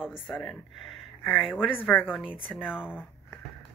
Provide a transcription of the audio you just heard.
All of a sudden. All right, what does Virgo need to know?